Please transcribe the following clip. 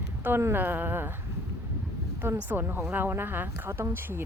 ต้นสนของเรานะคะ เขาต้องฉีด